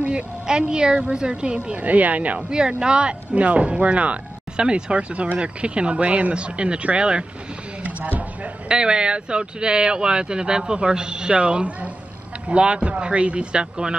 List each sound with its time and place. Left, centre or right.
0.5 s a woman's voice: right
2.8 s a woman's voice: right
4.6 s speech: right
7.8 s a sound: right
8.6 s speech: right